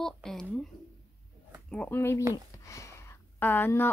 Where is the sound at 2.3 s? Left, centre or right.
Left.